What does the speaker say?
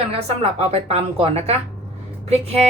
อนๆคะสำหรับเอาไปตำก่อนนะคะ พริกแห้ง